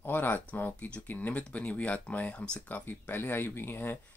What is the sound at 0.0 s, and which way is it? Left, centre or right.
Speech, left.